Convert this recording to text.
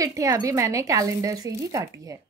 चिट्ठियाँ भी मैंने कैलेंडर से ही काटी है।